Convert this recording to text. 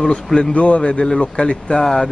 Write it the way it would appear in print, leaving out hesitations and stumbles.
Lo splendore delle località.